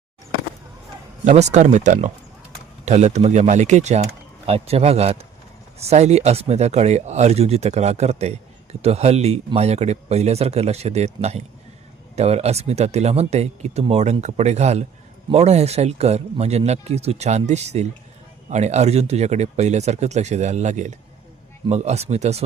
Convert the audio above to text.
नमस्कार मित्रांनो, ठरलं तर मग या मालिकेच्या आजच्या भागात सायली अस्मिताकडे अर्जुनची तक्रार करते की तो हल्ली माझ्याकडे पहिल्यासारखं लक्ष देत नाही. त्यावर अस्मिता तिला म्हणते की तू मॉडर्न कपडे घाल, मॉडर्न हेअरस्टाईल कर, म्हणजे नक्कीच तू छान दिसशील आणि अर्जुन तुझ्याकडे पहिल्यासारखंच लक्ष द्यायला लागेल. मग अस्मिता.